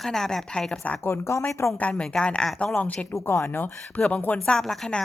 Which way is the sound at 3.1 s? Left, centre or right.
Left.